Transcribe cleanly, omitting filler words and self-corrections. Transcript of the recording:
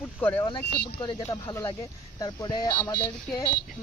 করে, অনেক সাপোর্ট করে, যেটা ভালো লাগে। তারপরে আমাদেরকে।